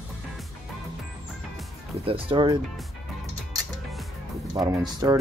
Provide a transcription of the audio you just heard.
Get that started. Get the bottom one started.